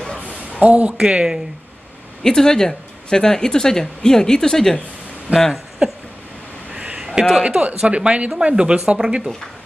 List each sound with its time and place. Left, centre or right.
0.6 s speech: right
2.2 s speech: centre
5.3 s speech: right
5.8 s speech: right
6.7 s a sound: right
7.4 s speech: right